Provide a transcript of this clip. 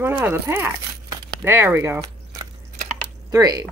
One out of the pack. There we go. 3.